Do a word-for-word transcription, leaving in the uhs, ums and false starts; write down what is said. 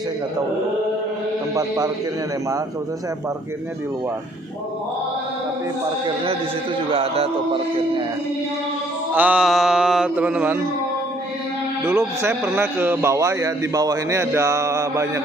Saya nggak tahu tempat parkirnya nih, malah kebetulan saya parkirnya di luar. Tapi parkirnya di situ juga ada tuh parkirnya ya. Uh, teman-teman, dulu saya pernah ke bawah ya. Di bawah ini ada banyak.